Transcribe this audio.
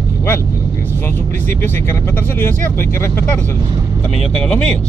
Igual, pero que esos son sus principios y hay que respetárselos, y es cierto, hay que respetárselos. También yo tengo los míos.